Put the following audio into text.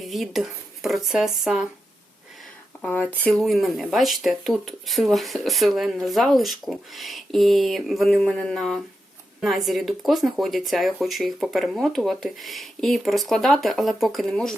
Від процеса "Цілуй мене". Бачите, тут сила селена залишку, і вони в мене на назірі Дубко знаходяться, я хочу їх поперемотувати і порозкладати, але поки не можу.